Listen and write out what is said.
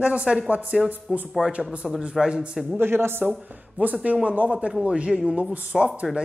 Nessa série 400, com suporte a processadores Ryzen de segunda geração, você tem uma nova tecnologia e um novo software da